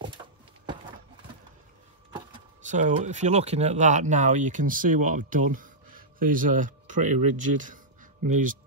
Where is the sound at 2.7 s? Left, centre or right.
Right.